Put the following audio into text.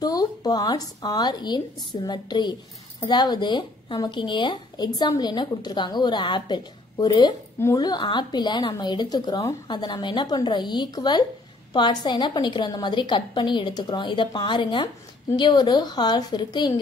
Two parts are in symmetry. அதாவது நமக்கு இங்கே எக்ஸாம்பிள் என்ன கொடுத்துருக்காங்க, ஒரு ஆப்பிள், ஒரு முழு ஆப்பிளை நம்ம எடுத்துக்கிறோம். அதை நம்ம என்ன பண்ணுறோம், ஈக்குவல் பார்ட்ஸை என்ன பண்ணிக்கிறோம், இந்த மாதிரி கட் பண்ணி எடுத்துக்கிறோம். இதை பாருங்க, இங்கே ஒரு ஹாஃப் இருக்கு, இங்கே.